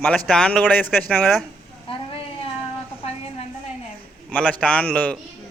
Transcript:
మళ్ళీ స్టాండ్లు కూడా వేసుకొచ్చినాం కదా. 60, ఒక 1500 అయినాయి అవి. మళ్ళీ స్టాండ్లు.